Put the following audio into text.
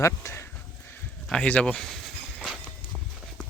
আহি যাব।